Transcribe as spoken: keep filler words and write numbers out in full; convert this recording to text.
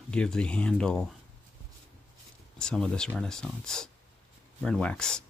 Give the handle some of this Renaissance Ren-Wax.